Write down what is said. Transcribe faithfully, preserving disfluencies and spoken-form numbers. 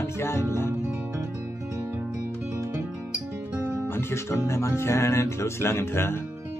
Manch ein Land, manche Stunde, manch einen endlos langen Tag.